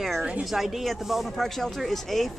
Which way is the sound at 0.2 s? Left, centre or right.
Centre.